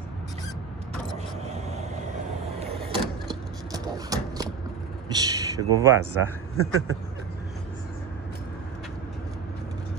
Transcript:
Ixi, chegou a vazar.